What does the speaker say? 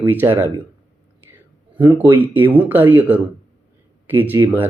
વિચાર આવ્યો, હું કોઈ એવું કાર્ય કરું કે જે મારા